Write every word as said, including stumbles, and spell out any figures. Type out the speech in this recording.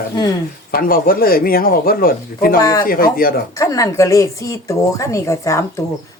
อืม ฝันว่าเบิดเลยมีหยังก็บอกเบิดโลดพี่น้อง เพราะว่า ที่ค่อยเดียวดอก ขั้นนั้นก็เลขสี่ตัวขั้นนี้ก็สามตัว